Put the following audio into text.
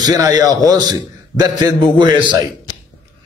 Siinaya aqoonsi darteed buu ugu heesay.